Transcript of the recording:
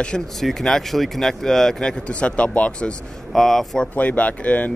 So you can actually connect it to set-top boxes for playback. And